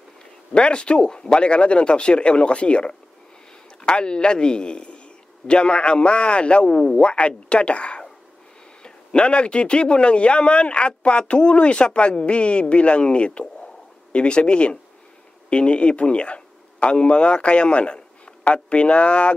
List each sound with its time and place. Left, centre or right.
0.5 s a man's voice: left